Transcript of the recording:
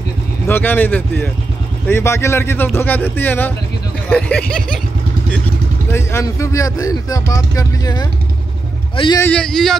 धोखा नहीं देती है। तो ये बाकी लड़की सब धोखा देती है ना। तो अंशु भी आते हैं, इनसे आप बात कर लिए हैं। ये।